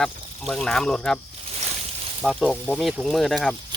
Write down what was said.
ครับเบิ่งน้ำรถครับ บ่าวโศกบ่มีถุงมือนะครับ